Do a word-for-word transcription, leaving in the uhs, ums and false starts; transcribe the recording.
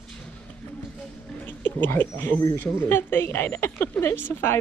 What? I'm over your shoulder. Nothing. I know. There's five.